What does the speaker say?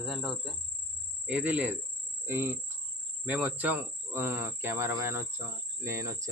Present అయితే ఏదీ లేదు. మేము వచ్చాము, కెమెరామ్యాన్ వచ్చాం, నేను వచ్చాను.